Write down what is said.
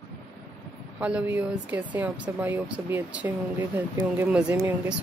Hello viewers, कैसे हैं आप सब? I hope सभी अच्छे होंगे, घर पे होंगे, मज़े में होंगे।